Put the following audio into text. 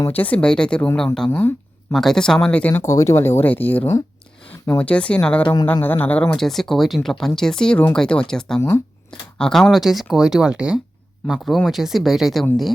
మేము వచ్చేసి బయట అయితే రూమ్లో ఉంటాము. మాకైతే సామాన్లు అయితే కువైట్ వాళ్ళు ఎవరైతే ఇయ్యరు. మేము వచ్చేసి నలుగురం ఉండాం కదా, నలుగురం వచ్చేసి కువైట్ ఇంట్లో పనిచేసి రూమ్కి అయితే వచ్చేస్తాము. ఆ కామంలో వచ్చేసి కువైట్ వాళ్ళే. మాకు రూమ్ వచ్చేసి బయట అయితే ఉంది.